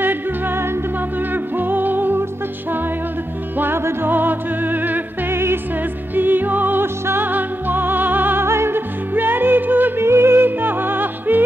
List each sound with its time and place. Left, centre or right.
0.0 s music: right
3.5 s music: right
8.5 s music: right
10.0 s music: right